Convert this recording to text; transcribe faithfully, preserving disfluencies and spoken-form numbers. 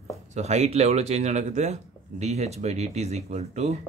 So ஹைட்டில் எவ்வளோ change நடக்குது? D H by D T is equal to.